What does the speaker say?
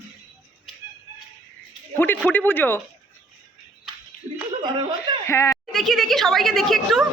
খুঁটি খুঁটি পুজো। হ্যাঁ, দেখি দেখি সবাইকে দেখি একটু।